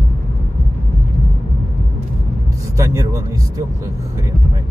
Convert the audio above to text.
Затонированные стекла, хрен.